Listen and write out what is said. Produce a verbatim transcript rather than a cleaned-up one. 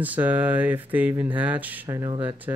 Uh, if they even hatch. I know that. Uh,